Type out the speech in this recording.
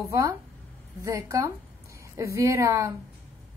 10, Vera.